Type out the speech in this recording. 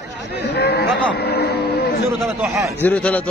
رقم 031 03.